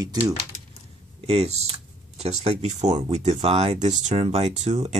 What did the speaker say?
We do is, just like before, we divide this term by 2 and